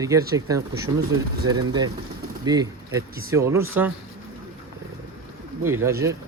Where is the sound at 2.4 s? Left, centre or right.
Centre.